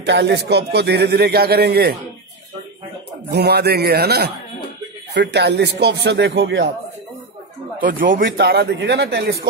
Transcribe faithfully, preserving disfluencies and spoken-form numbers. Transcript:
Telescope को धीरे धीरे क्या करेंगे, घुमा देंगे, है ना। फिर टेलीस्कोप से देखोगे आप तो जो भी तारा दिखेगा ना टेलीस्कोप।